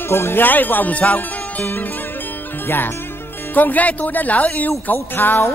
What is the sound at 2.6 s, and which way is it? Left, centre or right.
Speech, left.